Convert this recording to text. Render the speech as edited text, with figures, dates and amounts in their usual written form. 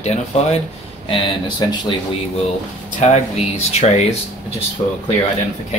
Identified, and essentially we will tag these trays just for clear identification.